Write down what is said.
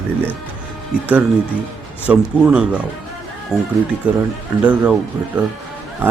आहेत. इतर निधी संपूर्ण गाव काँक्रिटीकरण, अंडरग्राऊंड गटर.